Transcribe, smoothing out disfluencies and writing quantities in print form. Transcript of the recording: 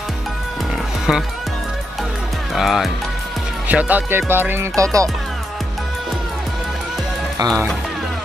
Ayan. Shout out kay paring Toto. Ah.